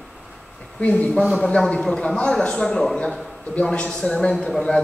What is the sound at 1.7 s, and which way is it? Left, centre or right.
A man's voice, centre.